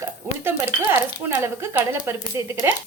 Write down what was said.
உளுத்தம்பருப்பு, அரை ஸ்பூன் அளவுக்கு கடலைப்பருப்பு சேர்த்துக்கிறேன்.